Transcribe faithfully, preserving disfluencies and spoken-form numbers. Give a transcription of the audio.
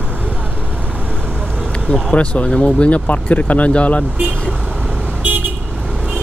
Ngepres soalnya mobilnya parkir di kanan jalan.